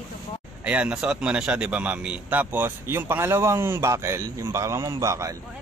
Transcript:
Ayan, nasuot mo na siya, 'di ba, mami? Tapos, yung pangalawang buckle,